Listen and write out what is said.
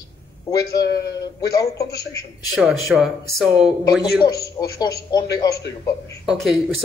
with our conversation. Sure. So but of course, only after you publish. Okay.